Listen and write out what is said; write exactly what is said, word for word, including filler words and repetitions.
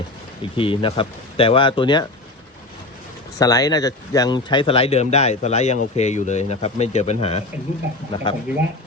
อีกทีนะครับ แต่ว่าตัวเนี้ย สไลด์น่าจะยังใช้สไลด์เดิมได้ สไลด์ยังโอเคอยู่เลยนะครับ ไม่เจอปัญหา เป็นรูปแบบไหน นะครับ แต่ผมคิดว่า